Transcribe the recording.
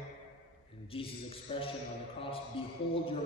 And Jesus' expression on the cross, "Behold your